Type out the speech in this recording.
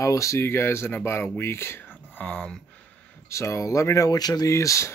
I will see you guys in about a week. So let me know which of these.